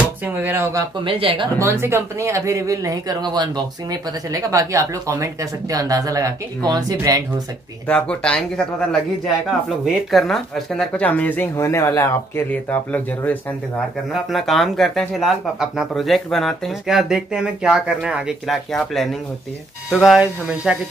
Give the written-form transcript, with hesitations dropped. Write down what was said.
Boxing वगैरह होगा आपको मिल जाएगा। और कौन सी कंपनी है अभी रिवील नहीं करूंगा, वो अनबॉक्सिंग में पता चलेगा। बाकी आप लोग कमेंट कर सकते हो अंदाजा लगा के कौन सी ब्रांड हो सकती है। तो आपको टाइम के साथ पता लग ही जाएगा, आप लोग वेट करना और इसके अंदर कुछ अमेजिंग होने वाला है आपके लिए, तो आप लोग जरूर इसका इंतजार करना। अपना काम करते हैं फिलहाल, अपना प्रोजेक्ट बनाते हैं, उसके बाद देखते हैं हमें क्या करना है आगे, क्या प्लानिंग होती है। तो गाइस हमेशा की